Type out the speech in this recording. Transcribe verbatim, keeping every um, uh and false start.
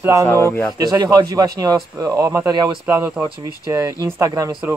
Planu. Słyszałem ja też Jeżeli chodzi właśnie o, o materiały z planu, to oczywiście Instagram jest.